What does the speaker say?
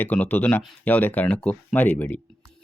Icon ಒತ್ತೋದನ್ನು ಯಾವುದೇ ಕಾರಣಕ್ಕೂ ಮರಿಬೇಡಿ.